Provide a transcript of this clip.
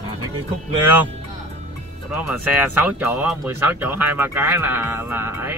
À, thấy cái khúc ghê không? Đó mà xe 6 chỗ, 16 chỗ, hai ba cái là ấy.